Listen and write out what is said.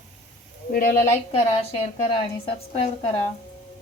व्हिडिओला लाईक करा, शेअर करा आणि सबस्क्राईब करा.